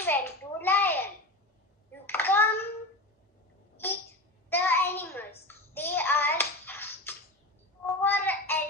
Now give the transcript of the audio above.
Went to lion. You come eat the animals. They are over.